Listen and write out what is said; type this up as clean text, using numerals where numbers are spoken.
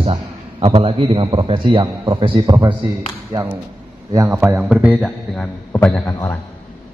Apalagi dengan profesi-profesi yang berbeda dengan kebanyakan orang.